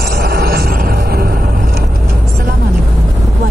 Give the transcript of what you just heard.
Salam alaikum.